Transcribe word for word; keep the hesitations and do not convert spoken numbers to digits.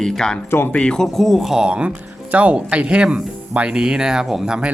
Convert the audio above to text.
การโจมตีควบคู่ของเจ้าไอเทมใบนี้นะครับผมทำให้